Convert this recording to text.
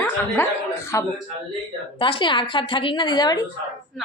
আমরা খাবো। তা আসলে আর থাকিস না দিদা বাড়ি?